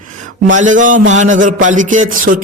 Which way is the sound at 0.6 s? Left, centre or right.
Right.